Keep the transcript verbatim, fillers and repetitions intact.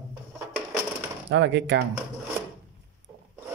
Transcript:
Đó là cái cần.